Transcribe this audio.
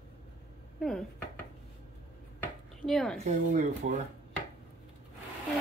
What you doing? Okay, we'll leave it for her.